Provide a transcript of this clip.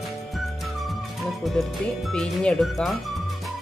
ഒന്ന് കുതിർത്തി പിഴിഞ്ഞെടുക്കാം.